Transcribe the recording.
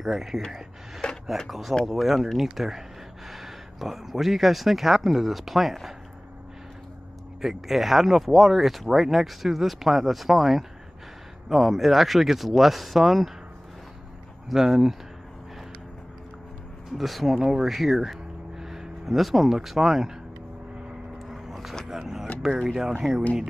Right here. That goes all the way underneath there. But what do you guys think happened to this plant? It had enough water. It's right next to this plant. That's fine. It actually gets less sun than this one over here. And this one looks fine. Looks like I got another berry down here we need